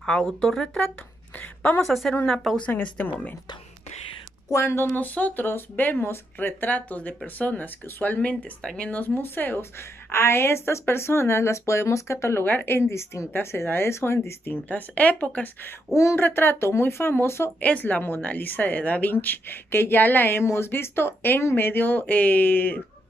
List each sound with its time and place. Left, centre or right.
0.2 s a woman's voice: centre
2.8 s speech: left
4.6 s a woman's voice: left
10.1 s speech: left
12.4 s speech: left
14.5 s a woman's voice: left
17.6 s a woman's voice: left